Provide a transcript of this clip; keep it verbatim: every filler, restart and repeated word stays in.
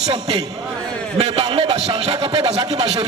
Te, mais bango bachangeaka mpo bazalaki majorité.